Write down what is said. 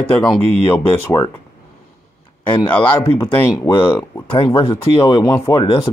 They're going to give you your best work. And a lot of people think, well, Tank versus Teo at 140, that's a